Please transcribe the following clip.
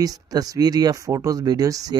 तस्वीर या photos videos share.